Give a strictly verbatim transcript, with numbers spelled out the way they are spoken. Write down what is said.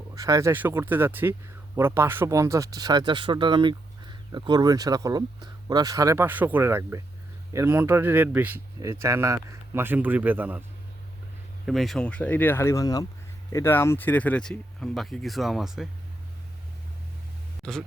সাড়ে চারশো করতে যাচ্ছি, ওরা পাঁচশো পঞ্চাশ, সাড়ে চারশোটার আমি করবো ইনশাল্লাহ কলম, ওরা সাড়ে পাঁচশো করে রাখবে। এর মনটারি রেট বেশি এই চায়না মাসিমপুরি বেদানার, এই সমস্যা। এইটা হাড়ি ভাঙাম, এটা আম ছিঁড়ে ফেলেছি, এখন বাকি কিছু আম আছে। দর্শক।